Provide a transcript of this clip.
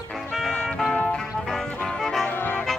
(no speech)